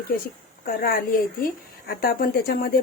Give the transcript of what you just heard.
अशी करा आली आहे ती. आता आपण त्याच्यामध्ये.